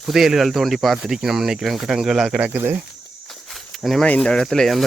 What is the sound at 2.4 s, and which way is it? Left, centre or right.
Speech, right.